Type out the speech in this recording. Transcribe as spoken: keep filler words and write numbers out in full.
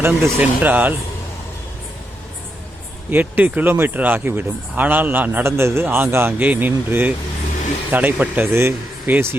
நடந்து சென்றால் எட்டு கிலோமீட்டர் ஆகிவிடும். ஆனால் நான் நடந்தது ஆங்காங்கே நின்று தடைப்பட்டது, பேசி.